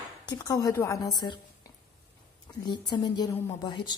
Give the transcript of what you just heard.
كيبقاو هادو عناصر اللي الثمن ديالهم ما باهظش.